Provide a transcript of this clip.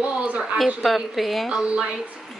Walls are Hey, actually puppy. A light.